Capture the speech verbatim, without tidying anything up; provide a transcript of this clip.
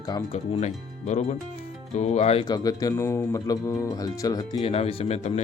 કામ કરવું નહીં, બરોબર? તો આ એક અગત્યનું મતલબ હલચલ હતી, એના વિશે મેં તમને.